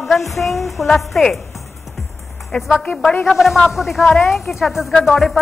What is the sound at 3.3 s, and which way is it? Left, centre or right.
Speech, centre.